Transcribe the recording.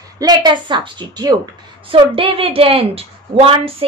Let us substitute. So dividend 1.